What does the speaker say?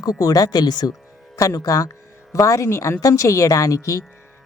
కూడా తెలుసు. కనుక వారిని అంతం చెయ్యడానికి.